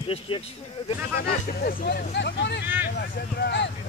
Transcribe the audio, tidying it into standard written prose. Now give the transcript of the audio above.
Δες και έξι.